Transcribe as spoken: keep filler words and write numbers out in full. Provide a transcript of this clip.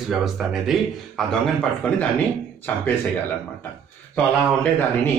వ్యవస్థ అనేది ఆ దొంగని పట్టుకొని దాన్ని చంపేసేయాలన్నమాట. సో అలా ఉండే దానిని.